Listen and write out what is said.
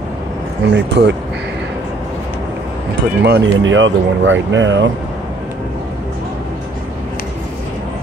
I'm putting money in the other one right now.